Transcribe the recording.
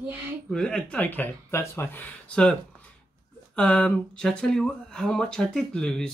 Yeah. Okay, that's fine. So, shall I tell you how much I did lose?